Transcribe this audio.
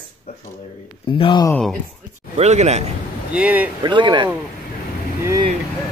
That's hilarious. No. What are you looking at? Get it. What are you looking at? Yeah.